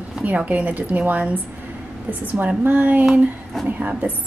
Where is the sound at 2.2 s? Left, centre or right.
Right.